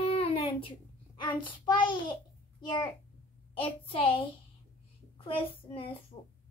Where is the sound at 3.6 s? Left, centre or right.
Left.